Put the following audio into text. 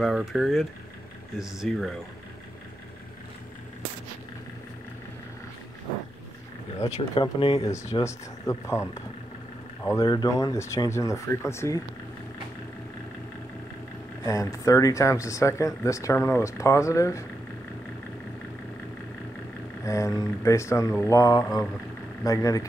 Hour period is 0. The electric company is just the pump. All they're doing is changing the frequency. And 30 times a second, this terminal is positive. And based on the law of magnetic